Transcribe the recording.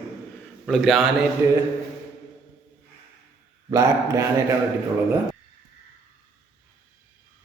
നമ്മൾ granite, black ഗ്രാനൈറ്റാണ് ഇട്ടിട്ടുള്ളത്.